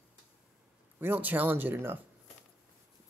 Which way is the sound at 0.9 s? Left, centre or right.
Right.